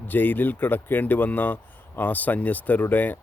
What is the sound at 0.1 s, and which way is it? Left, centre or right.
Speech, left.